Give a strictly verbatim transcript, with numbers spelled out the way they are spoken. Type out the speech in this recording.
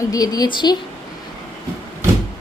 দিয়ে দিয়েছি।